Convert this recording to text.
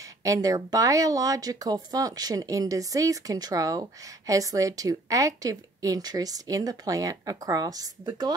and their biological function in disease control has led to active interest in the plant across the globe.